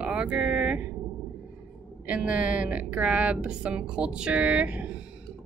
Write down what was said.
Agar, and then grab some culture.